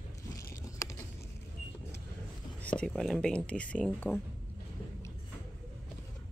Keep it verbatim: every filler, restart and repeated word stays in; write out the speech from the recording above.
Este igual en veinticinco.